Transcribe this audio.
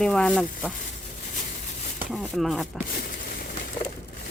Liwanag pa. Ay, mga to.